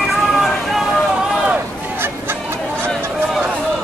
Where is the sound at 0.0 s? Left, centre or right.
Centre.